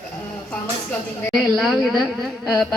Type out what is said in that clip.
Farmers ക്ലബിന്റെ എല്ലാവിധ.